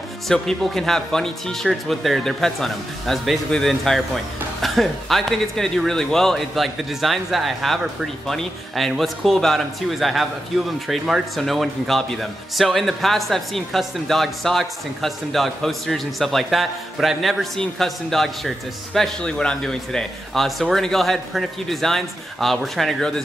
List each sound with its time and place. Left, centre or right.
0.3 s a man's voice: centre